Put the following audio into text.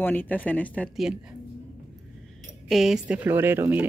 Bonitas en esta tienda. Este florero, miren.